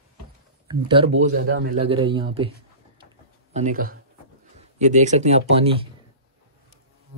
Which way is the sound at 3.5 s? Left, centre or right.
Right.